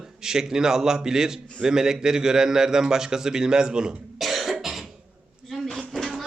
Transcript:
Şeklini Allah bilir ve melekleri görenlerden başkası bilmez bunu. Hocam melek gören var.